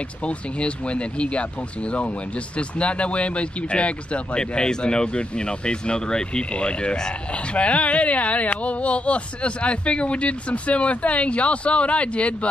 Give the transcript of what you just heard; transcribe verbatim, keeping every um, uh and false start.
Posting his win than he got posting his own win. Just, just not that way anybody's keeping track of stuff like that. It pays to know good, you know, pays to know the right people, I guess. Right. That's right. All right. Anyhow, anyhow, well, well, well, I figure we did some similar things. Y'all saw what I did, but.